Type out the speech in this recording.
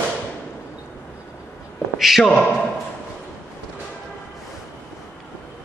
Sure.